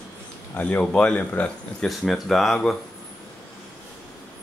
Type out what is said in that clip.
Ali é o boiler para aquecimento da água.